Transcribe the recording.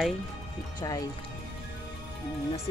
Pichay. Nasi.